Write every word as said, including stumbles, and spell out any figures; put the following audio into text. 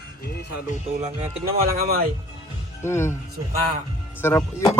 Eh, sa luto lang yan. Tignan mo lang kamay. Hmm. Suka. Sarap. Yung